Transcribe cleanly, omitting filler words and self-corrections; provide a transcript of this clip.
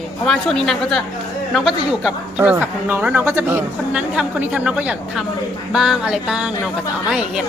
เพราะว่าช่วงนี้นางก็จะน้องก็จะอยู่กับโทรศัพท์ของน้องแล้วน้องก็จะไปเห็นคนนั้นทำคนนี้ทำน้องก็อยากทำบ้างอะไรบ้างน้องก็จะเอามาให้เฮ็ด